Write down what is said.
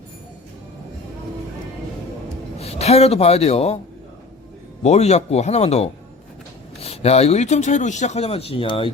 타이라도 봐야 돼요. 머리 잡고 하나만 더. 야, 이거 1점 차이로 시작하자마자 지냐.